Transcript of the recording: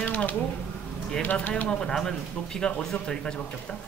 사용하고 얘가 사용하고 남은 높이가 어디서부터 어디까지밖에 없다?